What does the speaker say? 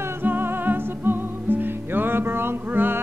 I suppose you're a bronc rider.